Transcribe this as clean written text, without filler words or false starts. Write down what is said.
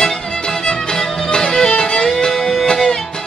(no speech)